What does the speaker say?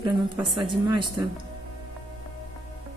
Pra não passar demais, tá?